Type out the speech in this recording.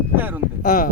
పేరుంది.